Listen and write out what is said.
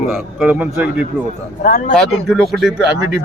कळमनचा एक डीपी होता का? तुमचे लोक डीपी, आम्ही डीपी.